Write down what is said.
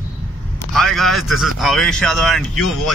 Hi guys, this is Bhavesh Yadav and you.